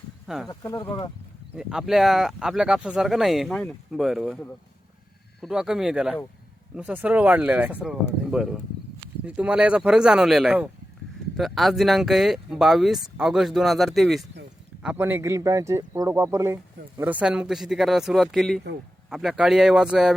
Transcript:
हां. कलर बघा. म्हणजे आपल्या आपल्या कापसासारखं नाही आहे. नाही ना. बरं बरं हे बघा. फुटवा कमी आहे त्याला. हो. नुसता सरळ वाढलेला आहे. सरळ वाढ आहे. बरं बरं म्हणजे तुम्हाला याचा फरक जाणवलेला आहे. हो. तर आज दिनांक आहे 22 ऑगस्ट 2023. हो. आपण एक ग्रीन प्लॅनेटचे प्रोडक्ट वापरले, रसायनमुक्त शेती करायला सुरुवात केली. हो. आपल्या काळी आई वाचवा.